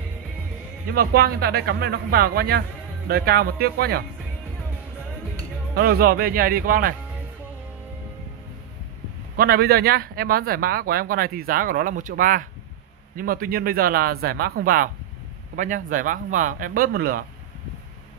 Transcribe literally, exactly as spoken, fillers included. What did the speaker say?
Nhưng mà quang hiện tại đây cắm này nó không vào các bác nhá. Đời cao mà tiếc quá nhở. Thôi được rồi, bây giờ như này đi các bác này. Con này bây giờ nhá, em bán giải mã của em con này thì giá của nó là một triệu ba. Nhưng mà tuy nhiên bây giờ là giải mã không vào các bác nhá, giải mã không vào, em bớt một lửa.